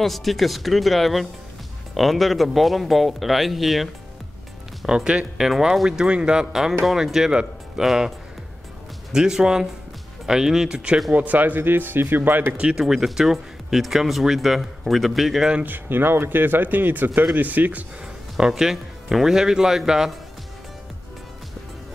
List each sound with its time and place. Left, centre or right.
0.0 s speech: centre
4.8 s speech: centre
9.1 s speech: centre
11.1 s speech: right
12.7 s speech: centre
15.6 s speech: right
18.5 s speech: centre